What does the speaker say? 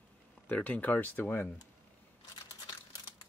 13 cards to win.